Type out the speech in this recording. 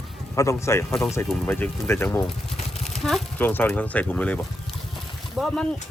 เขาต้องใส่ถุงไว้ตั้งแต่จักโมง ฮะ ช่วงเช้านี้เขาต้องใส่ถุงไว้เลยบ่ บ่มัน